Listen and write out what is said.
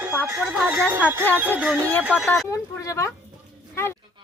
পাঁপড় ভাজা, সাথে আছে ধনিয়া পাতা। মন পড়ে যাবা। হ্যাঁ।